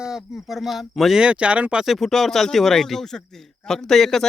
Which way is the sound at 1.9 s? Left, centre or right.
Centre.